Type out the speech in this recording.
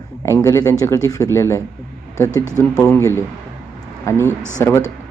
Angle आहे त्यांच्याकडे फिरलेलं आहे, तर ते तिथून पळून गेले. आणि सर्वात.